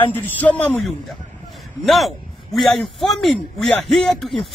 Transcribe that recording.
And Lishoma Muyunda. Now, we are here to inform.